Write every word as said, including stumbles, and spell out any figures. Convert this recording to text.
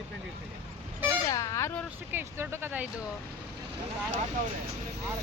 ಹೌದಾ? ಆರು ವರ್ಷಕ್ಕೆ ಎಷ್ಟು ದೊಡ್ಡ ಕದ ಇದು?